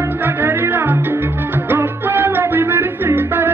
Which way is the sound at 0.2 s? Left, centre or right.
Right.